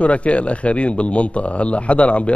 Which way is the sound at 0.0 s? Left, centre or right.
Left.